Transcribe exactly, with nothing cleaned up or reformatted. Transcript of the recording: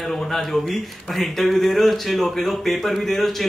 रोना जो भी, पर इंटरव्यू दे रहे हो चिल होके दो, पेपर भी दे रहे हो चिल।